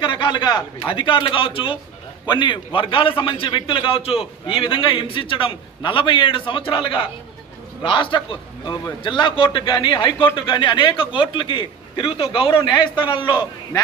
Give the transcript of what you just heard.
రకాలుగా అధికారులు కావచ్చు, కొన్ని వర్గాలకు సంబంధించిన వ్యక్తులు కావచ్చు, ఈ విధంగా హింసించడం 47 సంవత్సరాలుగా రాష్ట్ర జిల్లా కోర్టుకు కానీ హైకోర్టుకు కానీ అనేక కోర్టులకి తిరుగుతూ గౌరవ న్యాయస్థానాల్లో.